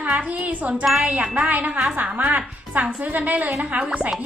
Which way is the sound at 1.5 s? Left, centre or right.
Right.